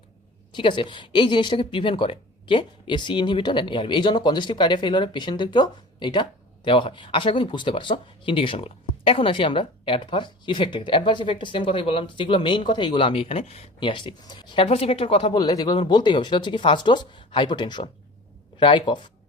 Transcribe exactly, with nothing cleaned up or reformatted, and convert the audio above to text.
ঠিক আছে? এই জিনিসটাকে প্রিভেন্ট করে কে? AC inhibitor and ARB. এই জন্য কনজেস্টিভ কার্ডিয়াক ফেলিওরের পেশেন্টদেরকেও এটা দেওয়া হয়। আশা করি বুঝতে পারছো ইন্ডিকেশনগুলো। এখন আসি আমরা অ্যাডভার্স ইফেক্টের। অ্যাডভার্স ইফেক্টের সেম কথাই বললাম, যেগুলো মেইন কথা এইগুলো আমি এখানে নিয়ে আসছি। অ্যাডভার্স ইফেক্টের কথা বললে যেগুলো বলতেই হবে সেটা হচ্ছে কি, first dose hypotension, dry cough.